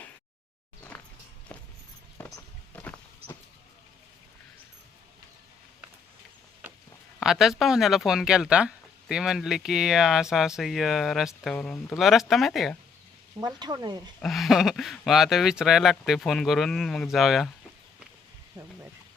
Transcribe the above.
आताच पाहुण्याला फोन केलता, ती म्हणली की असं असं ये रस्त्यावरून. तुला रस्ता माहिती आहे का? मला ठेवणार. मग आता विचारायला लागते फोन करून, मग जाऊया. बरं.